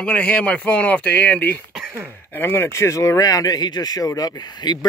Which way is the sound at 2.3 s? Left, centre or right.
Left.